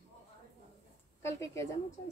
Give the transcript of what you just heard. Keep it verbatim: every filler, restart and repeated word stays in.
কালকে কে যেন চাইছে।